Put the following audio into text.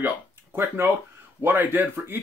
We go. Quick note, what I did for each